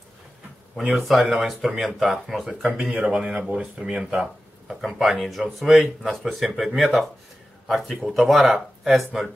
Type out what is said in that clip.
Универсального инструмента, можно сказать, комбинированный набор инструмента от компании Jonnesway на 107 предметов. Артикул товара S05.